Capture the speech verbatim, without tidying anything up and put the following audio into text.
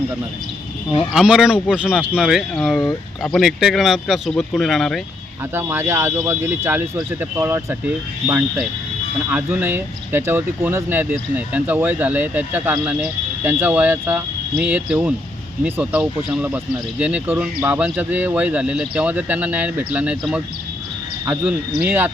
करणार आहे. अ, आमरण उपोषण असणार आहे. अ, आपण एकटे राहणार आहात का सोबत कोणी राहणार आहे? आता माझ्या आजोबा गेली चाळीस वर्ष त्या प्लॉटसाठी भांडतायत, पण अजूनही त्याच्यावरती कोणच न्याय देत नाही. त्यांचा वय झालं आहे, त्याच्या कारणाने त्यांच्या वयाचा मी येत येऊन मी स्वतः उपोषणाला बसणार आहे, जेणेकरून बाबांचं जे वय झालेलं आहे तेव्हा जर त्यांना न्याय भेटला नाही तर मग अजून मी.